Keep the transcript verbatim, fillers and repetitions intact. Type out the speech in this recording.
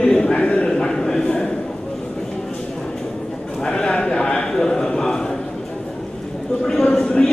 மனிதர்கள் மட்டுமல்ல, வரலாற்று ஆய்வாளர்களுமாக இப்படி ஒரு சிறிய.